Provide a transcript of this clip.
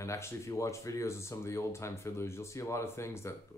And actually, if you watch videos of some of the old-time fiddlers, you'll see a lot of things that